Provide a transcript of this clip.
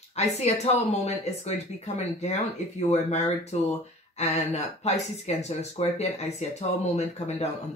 I see a tower moment is going to be coming down if you were married to an Pisces, Cancer, or Scorpion. I see a tower moment coming down on